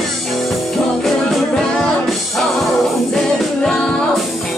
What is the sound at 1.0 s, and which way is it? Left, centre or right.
Music, centre.